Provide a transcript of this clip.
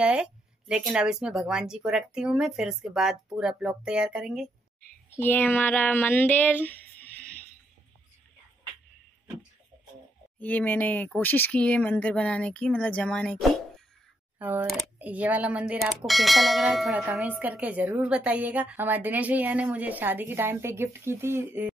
है, लेकिन अब इसमें भगवान जी को रखती हूँ मैं, फिर उसके बाद पूरा ब्लॉग तैयार करेंगे। ये हमारा मंदिर। ये मैंने कोशिश की है मंदिर बनाने की, मतलब जमाने की। और ये वाला मंदिर आपको कैसा लग रहा है थोड़ा कमेंट्स करके ज़रूर बताइएगा। हमारे दिनेश भैया ने मुझे शादी के टाइम पे गिफ्ट की थी।